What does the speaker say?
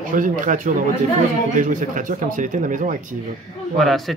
Choisis une créature dans votre défausse, vous pouvez jouer cette créature comme si elle était de la maison active. Voilà, c'est